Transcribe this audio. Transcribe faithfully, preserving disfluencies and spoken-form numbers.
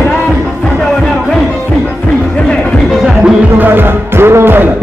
Y lo baila, y lo baila.